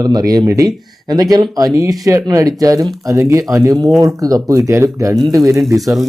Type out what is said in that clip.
അറിയാൻ വേണ്ടി. എന്തൊക്കെയാലും അനീഷ് ചേട്ടൻ അടിച്ചാലും അല്ലെങ്കിൽ അനുമോൾക്ക് കപ്പ് കിട്ടിയാലും രണ്ടുപേരും ഡിസർവിങ്.